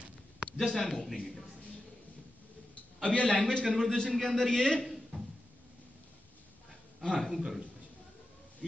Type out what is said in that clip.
Just I am opening it. अब ये language conversation के अंदर ये, हाँ, હું કરું છું.